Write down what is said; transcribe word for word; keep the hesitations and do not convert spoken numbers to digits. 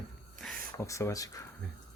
없어가지고. 네.